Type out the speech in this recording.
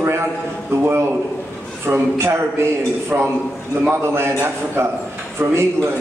Around the world, from Caribbean, from the motherland Africa, from England.